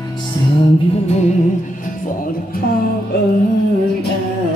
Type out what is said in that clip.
So beautiful for the power.